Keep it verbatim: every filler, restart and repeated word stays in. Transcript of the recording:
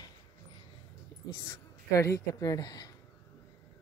इस कढ़ी का पेड़ है।